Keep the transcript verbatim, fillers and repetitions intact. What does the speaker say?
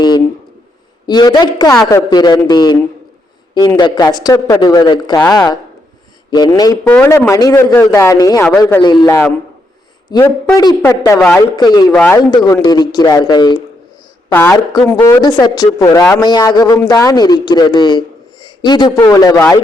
எதற்காக பிறந்தேன்? இந்த கஷ்டப்படுவதற்கா? என்னை போல மனிதர்கள்தானே அவர்களெல்லாம். எப்படிப்பட்ட வாழ்க்கையை வாழ்ந்து கொண்டிருக்கிறார்கள். பார்க்கும்போது சற்று பொறாமையாகவும் தான் இருக்கிறது. இது போல வாழ்.